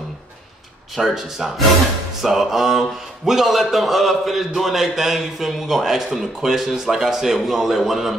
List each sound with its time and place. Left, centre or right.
0.9 s a man's voice: centre